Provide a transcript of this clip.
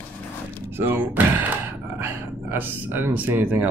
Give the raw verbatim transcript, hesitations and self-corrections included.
So I, I, I didn't see anything I